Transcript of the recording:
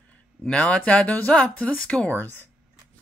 Now let's add those up to the scores.